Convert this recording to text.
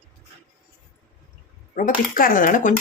ரொம்ப திக்காக இருந்ததுனால கொஞ்சம்.